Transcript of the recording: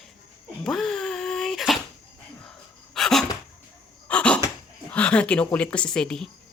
Bye! Kinukulit ko si Sedi.